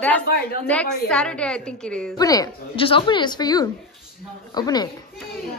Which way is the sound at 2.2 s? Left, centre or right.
Centre.